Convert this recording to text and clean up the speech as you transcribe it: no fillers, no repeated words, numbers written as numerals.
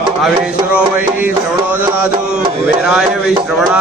कामेश्वरो वै श्रवणो ददातु कुबेराय वै श्रवणा।